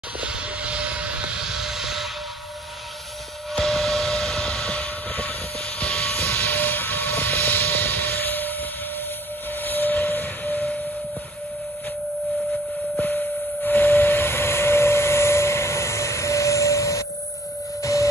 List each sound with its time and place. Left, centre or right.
0.2 s vehicle: centre
3.5 s vehicle: centre; by 8.5 s left
9.7 s a sound: left
13.0 s steam whistle: left